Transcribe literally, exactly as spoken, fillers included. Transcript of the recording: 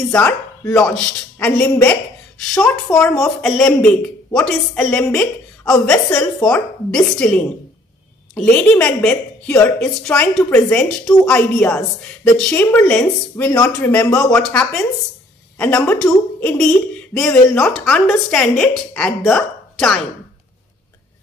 Are lodged. And limbeck, short form of alembic. What is alembic? A vessel for distilling. Lady Macbeth here is trying to present two ideas. The chamberlains will not remember what happens. And number two, indeed, they will not understand it at the time.